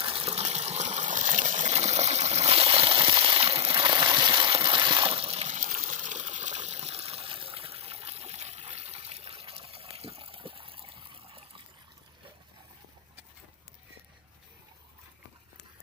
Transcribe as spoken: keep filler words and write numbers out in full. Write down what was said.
(no speech)